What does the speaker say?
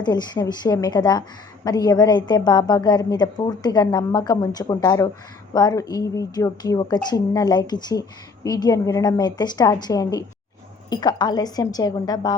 తెలిసిన విషయమే కదా. మరి ఎవరైతే బాబా గారి మీద పూర్తిగా నమ్మకం ఉంచుకుంటారో వారు ఈ వీడియోకి ఒక చిన్న లైక్ ఇచ్చి వీడియోని వినడం అయితే స్టార్ట్ చేయండి. ఇక ఆలస్యం చేయకుండా.